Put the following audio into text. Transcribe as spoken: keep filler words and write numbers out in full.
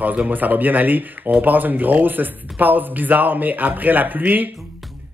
Phrase-là, moi, ça va bien aller. On passe une grosse passe bizarre, mais après la pluie.